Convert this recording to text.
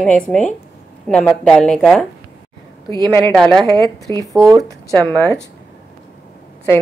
है इसमें नमक डालने का। तो ये मैंने डाला है 3/4 चम्मच।